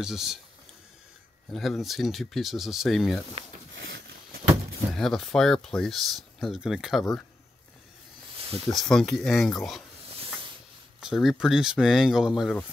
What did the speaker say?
I haven't seen two pieces the same yet. I have a fireplace that is going to cover with this funky angle. So I reproduced my angle in my little